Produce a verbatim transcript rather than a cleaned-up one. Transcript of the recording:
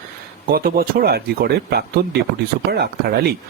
গত বছর আরজিকরের প্রাক্তন ডেপুটি সুপার আখতার আলী।